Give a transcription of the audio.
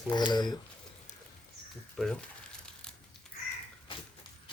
മേഖലകളിൽ ഇപ്പോഴും.